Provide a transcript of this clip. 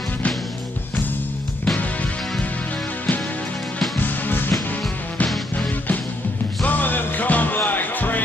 Some of them come like trains.